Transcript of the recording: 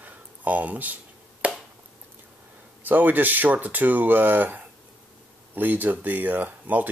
ohms. So we just short the two leads of the